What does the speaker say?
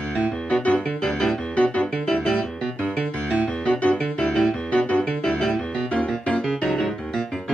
(no speech)